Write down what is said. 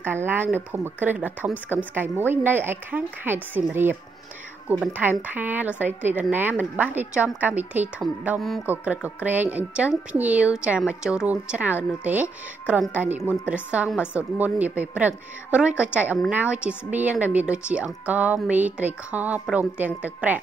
កើតឡើងនៅភូមិគ្រឹះដ៏ធំស្កឹមស្កៃមួយនៅឯខាងខេត្តសៀមរាប។ គួរបន្ថែមថា លោកស្រីទ្រីដាណាមិនបានរៀបចំកម្មវិធីធំដុំកក្រឹកកក្រែងអញ្ជើញភ្ញៀវចាមកចូលរួមច្រើននោះទេ គ្រាន់តែនិមន្តព្រះសង្ឃមកសូត្រមន្តនាពេលព្រឹក រួចក៏ចែកអំណោយជាស្បៀងដែលមានដូចជាអង្ករ មី ត្រីខ ព្រមទាំងទឹកប្រាក់។